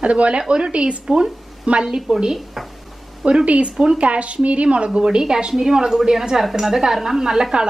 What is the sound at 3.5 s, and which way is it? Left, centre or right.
Speech, right.